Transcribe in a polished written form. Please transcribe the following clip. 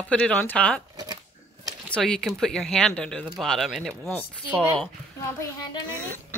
Put it on top so you can put your hand under the bottom and it won't fall. You want to put your hand underneath?